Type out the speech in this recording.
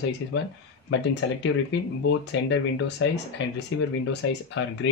Size is 1, but in selective repeat both sender window size and receiver window size are greater.